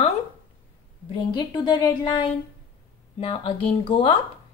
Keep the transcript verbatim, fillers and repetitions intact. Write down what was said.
Bring it to the red line. Now again go up.